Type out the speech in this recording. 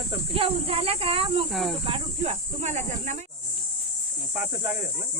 घेऊन झाला का मग फोटो काढून ठेवा तुम्हाला जर ना. पाचच लागत आहेत ना.